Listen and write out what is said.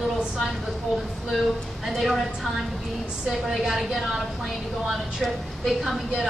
Little sign of the cold and flu, and they don't have time to be sick, or they got to get on a plane to go on a trip. They come and get